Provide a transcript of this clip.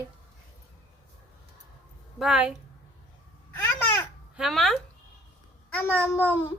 By. হ্যাঁ মা।